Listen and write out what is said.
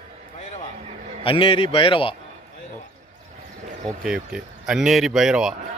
Anneri Bhairava. Okay okay, Anneri Bhairava.